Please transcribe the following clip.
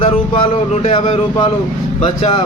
రూపాయలు, 150 రూపాయలు.